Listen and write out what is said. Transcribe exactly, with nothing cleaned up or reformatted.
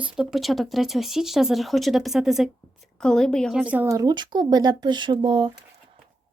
Початок третього січня, зараз хочу написати, за коли ми його. Я взяла ручку, ми напишемо.